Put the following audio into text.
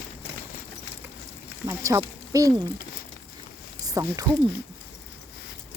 มาช้อปปิ้ง 2 ทุ่ม